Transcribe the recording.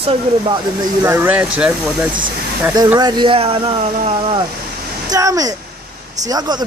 So good about them that you like? They're red, so everyone notices. They're red, yeah, I know, I know, I know. Damn it! See, I got the